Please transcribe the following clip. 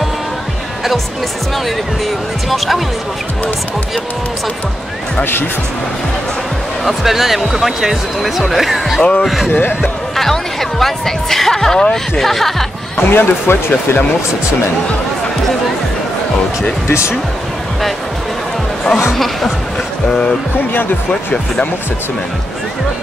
Attends, mais cette semaine on est dimanche. Ah oui, on est dimanche. Bon, c'est environ 5 fois. Un chiffre. Oh, c'est pas bien, il y a mon copain qui risque de tomber sur le. Ok. I only have one sex. Ok. Combien de fois tu as fait l'amour cette semaine? Zéro. Ok. Déçu? Bah, Combien de fois tu as fait l'amour cette semaine?